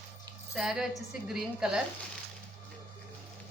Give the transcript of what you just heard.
శారీ వచ్చేసి green colour.